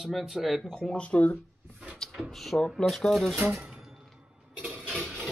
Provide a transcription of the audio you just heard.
Simpelthen til 18 kroner stykket. Så lad os gøre det så.